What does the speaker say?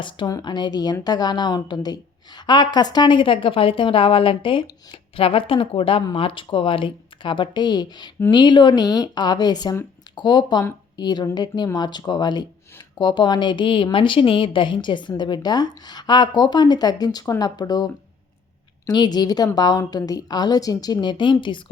కష్టం అనేది ఎంతగానో ఉంటుంది. ఆ కష్టానికి తగ్గ ఫలితం రావాలంటే ప్రవర్తన కూడా మార్చుకోవాలి. కాబట్టి నీలోని ఆవేశం, కోపం ఈ రెండింటినీ మార్చుకోవాలి. కోపం అనేది మనిషిని దహించేస్తుంది బిడ్డ. ఆ కోపాన్ని తగ్గించుకున్నప్పుడు నీ జీవితం బాగుంటుంది. ఆలోచించి నిర్ణయం తీసుకో.